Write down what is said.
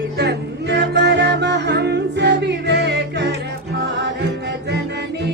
Chaitanya Paramahamsa ವಿವೇಕರ Bharat Janani.